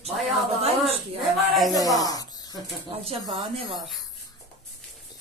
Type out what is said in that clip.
Bayağı da ağır. Ne var acaba? Acaba ne var?